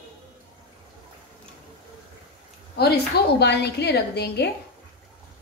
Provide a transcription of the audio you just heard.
और इसको उबालने के लिए रख देंगे।